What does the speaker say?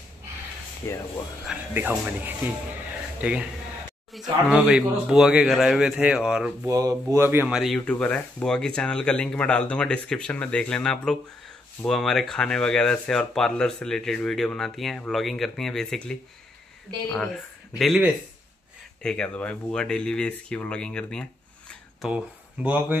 ये है बुआ का घर, दिखाऊंगा नहीं, ठीक है। हाँ भाई बुआ के घर आए हुए थे और बुआ भी हमारी यूट्यूबर है। बुआ की चैनल का लिंक मैं डाल दूंगा डिस्क्रिप्शन में, देख लेना आप लोग। बुआ हमारे खाने वगैरह से और पार्लर से रिलेटेड वीडियो बनाती हैं, व्लॉगिंग करती हैं बेसिकली। और डेली बेस, ठीक है। तो भाई बुआ डेली बेस की व्लॉगिंग करती हैं। तो बुआ को।